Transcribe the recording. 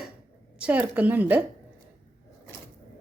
ചേർക്കുന്നുണ്ട്.